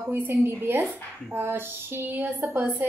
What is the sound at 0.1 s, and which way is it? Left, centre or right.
A woman's voice, right.